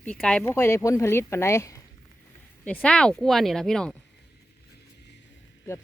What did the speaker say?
ปีกายบ่ค่อยได้ผลผลิตปานใด ได้20กว่านี่ล่ะพี่น้อง เกือบ